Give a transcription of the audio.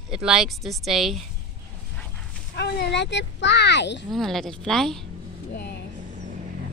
It likes to stay. I want to let it fly. You wanna let it fly? Yes.